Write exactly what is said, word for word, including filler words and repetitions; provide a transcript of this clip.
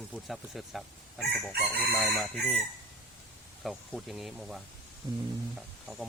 พูดทรัพย์ประเสริฐศักดิ์ท่านก็บอกว่าโอ้นายมาที่นี่ เขาพูดอย่างนี้เมื่อวาน อืม ครับเขาก็